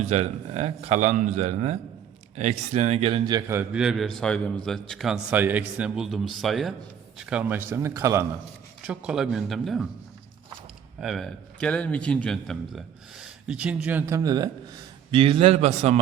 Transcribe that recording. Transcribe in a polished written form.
Üzerine, kalanın üzerine eksilene gelinceye kadar birer birer saydığımızda çıkan sayı, eksine bulduğumuz sayı çıkarma işleminin kalanı. Çok kolay bir yöntem değil mi? Evet. Gelelim ikinci yöntemimize. İkinci yöntemde de birler basamağı.